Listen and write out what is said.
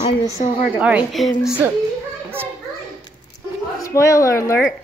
It's so hard to open. So, spoiler alert.